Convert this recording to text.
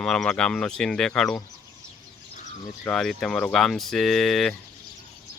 અમારા ગામનો સીન દેખાડું મિત્રો. આ રીતે અમારું ગામ છે.